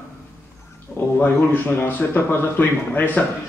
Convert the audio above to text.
Ulična rasveta, pa zato imamo. E sad,